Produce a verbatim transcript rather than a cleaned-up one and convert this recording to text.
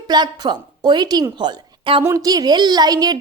Platform, waiting হল, এমনকি rail লাইনের।